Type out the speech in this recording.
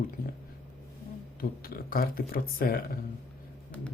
Тут карти про це.